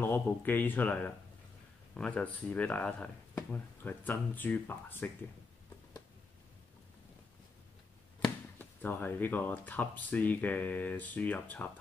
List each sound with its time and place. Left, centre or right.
0.0 s speech: centre
8.2 s speech: centre